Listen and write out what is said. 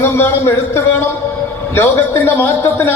വേണം, എഴുത്ത് വേണം. ലോകത്തിന്റെ മാറ്റത്തിന്.